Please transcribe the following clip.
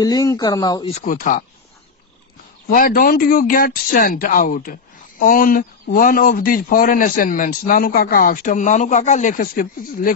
Killing करना इसको था। Why don't you get sent out on one of these foreign assignments? Nanu Kaka asked. अब नानू काका लेखक।